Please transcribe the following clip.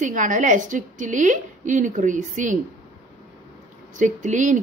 ആണ് അല്ലേ? Strictly increasing, strictly.